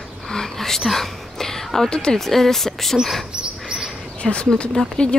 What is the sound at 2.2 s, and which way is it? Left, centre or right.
Speech, centre.